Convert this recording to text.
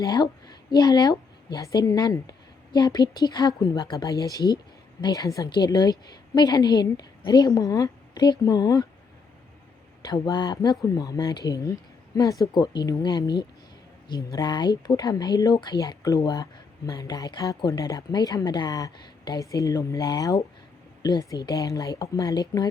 แล้ว แย่แล้ว ยาเส้นนั่น ยาพิษที่ฆ่าคุณวากาบายาชิ ไม่ทันสังเกตเลย ไม่ทันเห็น เรียกหมอ เรียกหมอ ทว่าเมื่อคุณหมอมาถึง มาสุโกะ อินุงามิ หญิงร้ายผู้ทำให้โลกขยาดกลัว มารร้ายฆ่าคนระดับไม่ธรรมดา ได้สิ้นลมแล้ว เลือดสีแดงไหลออกมาเล็กน้อย